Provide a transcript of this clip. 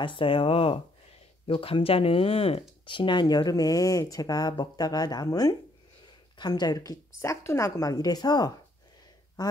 왔어요. 요 감자는 지난 여름에 제가 먹다가 남은 감자 이렇게 싹도 나고 막 이래서.